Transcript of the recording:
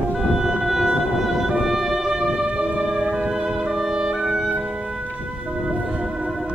(no speech)